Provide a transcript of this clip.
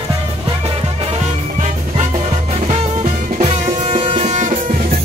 (no speech)